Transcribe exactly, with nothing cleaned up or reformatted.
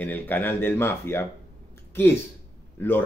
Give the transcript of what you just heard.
En el canal del Mafia, ¿qué es lo